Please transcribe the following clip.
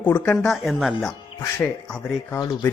കൊടുക്കണ്ട എന്നല്ല, പക്ഷേ അവരെക്കാൾ ഉപരി.